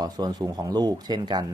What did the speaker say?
ส่วนสูงของลูกเช่นกัน